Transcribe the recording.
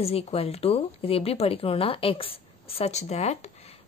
Is equal to, இது எப்படி படிக்கணும்னா x such that.